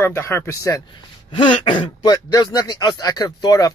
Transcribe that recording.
100%. But there's nothing else I could have thought of.